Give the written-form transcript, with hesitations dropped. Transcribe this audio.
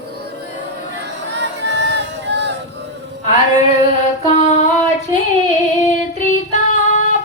आरळकाचे Treta.